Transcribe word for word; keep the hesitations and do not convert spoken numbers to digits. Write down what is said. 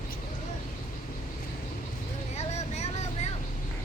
เริ่มแล้วเริ่มแล้วเริ่มแล้ว